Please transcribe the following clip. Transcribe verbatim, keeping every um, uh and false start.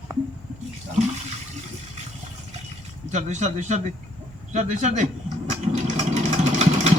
Start they, start they, start they, start they, start they.